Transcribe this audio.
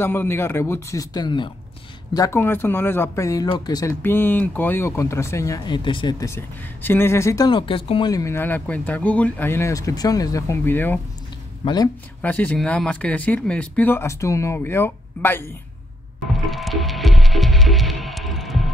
Damos donde diga Reboot System Now. Ya con esto no les va a pedir lo que es el PIN, código, contraseña, etc, etc. Si necesitan lo que es como eliminar la cuenta Google, ahí en la descripción les dejo un video, ¿vale? Ahora sí, sin nada más que decir, me despido hasta un nuevo video. Bye.